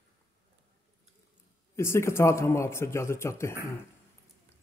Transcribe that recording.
इसी के साथ हम आपसे इजाज़त चाहते हैं।